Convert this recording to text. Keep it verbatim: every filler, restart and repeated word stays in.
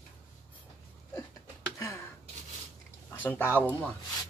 Asong tawa mo ah.